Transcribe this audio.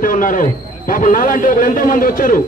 ఉన్నారు. పాపం నాలాంటి ఒకరు ఎంతో మంది వచ్చారు.